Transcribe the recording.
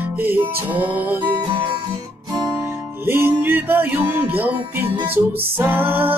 彩，連雨把擁有變做失。